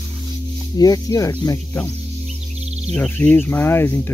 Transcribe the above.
E aqui, olha como é que estão. Já fiz mais.